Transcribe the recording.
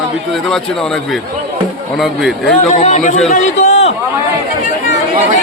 ভিড় তো দেখতে পাচ্ছি না, অনেক ভিড়, অনেক ভিড়। এইরকম মানুষের।